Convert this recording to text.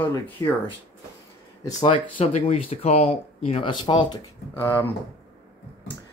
Totally cures. It's like something we used to call, you know, asphaltic.